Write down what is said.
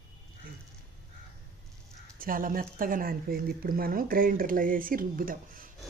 చాలా మెత్తగా నానిపోయింది. ఇప్పుడు మనం గ్రైండర్లో వేసి రుబ్బుదాం.